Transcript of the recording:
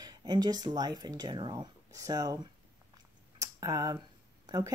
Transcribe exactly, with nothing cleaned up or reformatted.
and just life in general. So, um, okay.